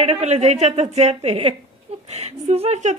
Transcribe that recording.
এটা করলে যেই চাতা চেতে সুপার।